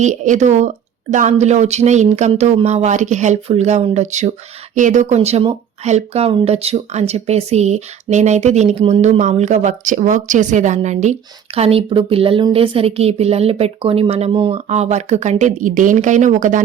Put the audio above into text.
ఏదో అందులో వచ్చిన ఇన్కమ్తో మా వారికి హెల్ప్ఫుల్గా ఉండొచ్చు, ఏదో కొంచెము హెల్ప్గా ఉండొచ్చు అని చెప్పేసి నేనైతే దీనికి ముందు మామూలుగా వర్క్ చేసేదాన్నండి. కానీ ఇప్పుడు పిల్లలు ఉండేసరికి పిల్లల్ని పెట్టుకొని మనము ఆ వర్క్ కంటే దేనికైనా ఒకదాని.